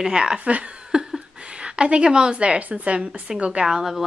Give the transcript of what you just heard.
And a half. I think I'm almost there since I'm a single gal, live alone.